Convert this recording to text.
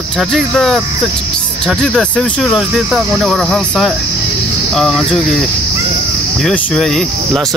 གྲ་སྒྲིག་དང་སེམས་ཤུགས་རོགས་དེ་ད་དངོས་གནས་བར་ཧང་སང་ང་ཚོ་གི་ཡོད་ཞུ་ཡ་ཡིན། ལགས་སོ།